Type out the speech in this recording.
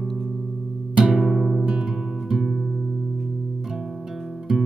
(no speech)